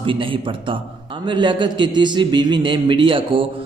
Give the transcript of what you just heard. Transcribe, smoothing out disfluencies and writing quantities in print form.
भी नहीं पड़ता। आमिर लियाकत की तीसरी बीवी ने मीडिया को।